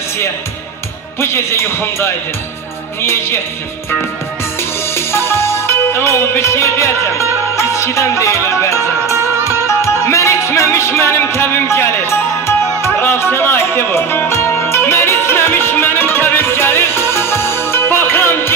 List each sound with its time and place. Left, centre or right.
1.2 s a man's voice: left
4.9 s music: left